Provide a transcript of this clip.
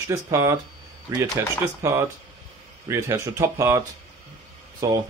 This part, reattach this part, reattach the top part. So.